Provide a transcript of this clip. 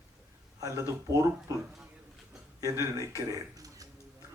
அல்லது பொறுப்பு என்று நினைக்கிறேன்.